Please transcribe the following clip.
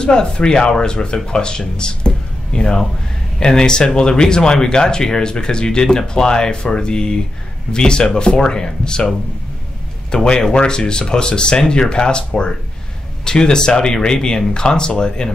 About 3 hours worth of questions, you know. And they said, well, the reason why we got you here is because you didn't apply for the visa beforehand. So the way it works is you're supposed to send your passport to the Saudi Arabian consulate in